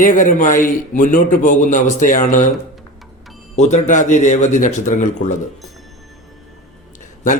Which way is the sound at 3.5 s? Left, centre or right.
Left.